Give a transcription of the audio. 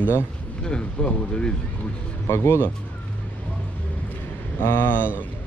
Да? Да, погода, видишь, крутится. Погода? А.